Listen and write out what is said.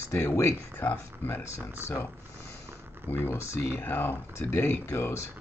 Stay awake cough medicine. So we will see how today goes.